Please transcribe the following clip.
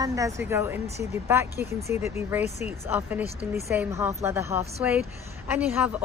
And as we go into the back, you can see that the rear seats are finished in the same half leather, half suede, and you have